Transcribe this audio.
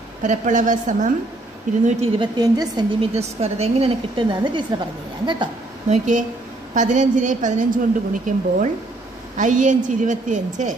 പരപ്പളവ് സമം 225 centimetre square. അതെങ്ങനെയാണ് കിട്ടുന്നതെന്ന് ടീച്ചർ പറഞ്ഞു തരാം കേട്ടോ. നോക്കിയേ, 15നെ 15 കൊണ്ട് ഗുണിക്കുമ്പോൾ 5 25.